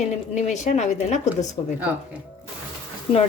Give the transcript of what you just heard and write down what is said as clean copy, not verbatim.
ನಿಮಿಷ ನಾವು ಇದನ್ನು ಕುದಿಸ್ಕೋಬೇಕು. ನೋಡಿ.